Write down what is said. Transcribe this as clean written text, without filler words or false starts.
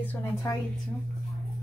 When I tell you to.